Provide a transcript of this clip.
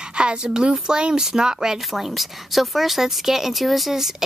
Has blue flames, not red flames. So first, let's get into his